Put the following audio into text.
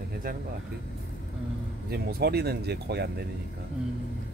괜찮은 것 같아요. 이제 뭐 서리는 이제 거의 안 내리니까.